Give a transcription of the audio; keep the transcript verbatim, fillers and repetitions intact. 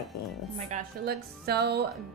Oh my gosh, it looks so